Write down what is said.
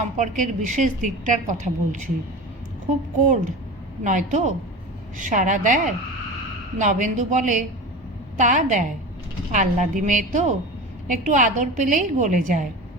সম্পর্কের বিশেষ দিকটার কথা বলছি। খুব কোল্ড নয় তো? সাড়া দেয়? নবেন্দু বলে, তা দেয়, আহ্লাদি মেয়ে তো, একটু আদর পেলেই গলে যায়।